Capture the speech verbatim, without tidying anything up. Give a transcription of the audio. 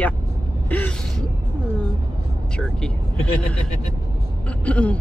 Yeah. Mm, turkey.